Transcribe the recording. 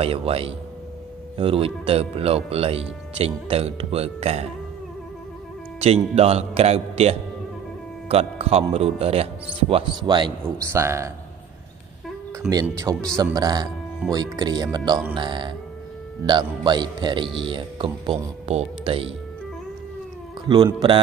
អ្វីៗរួចទៅលោកលៃចេញទៅធ្វើការចេញដល់ក្រៅផ្ទះគាត់ខំរូតរះស្វះស្វែងឧស្សាហ៍គ្មានឈប់សម្រាកមួយគ្រាម្ដងណា ដើម្បីភរិយាកំពុងពោផ្ទៃខ្លួនប្រា។